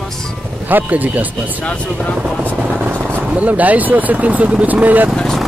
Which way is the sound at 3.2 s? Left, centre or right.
Right.